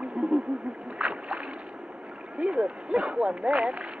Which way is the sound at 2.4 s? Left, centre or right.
Centre.